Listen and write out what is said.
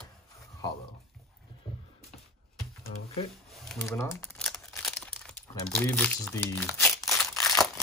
Holo. Okay, moving on. And I believe this is the